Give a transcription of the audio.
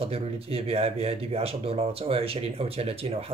لتبيع بهذه ب10 دولارات أو 20 أو 30 أو.